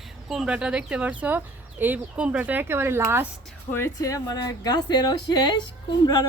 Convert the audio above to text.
কুমড়াটা দেখতে পারছো, এই কুমড়াটা একেবারে লাস্ট হয়েছে, মানে গাছেরও শেষ, কুমড়ারও।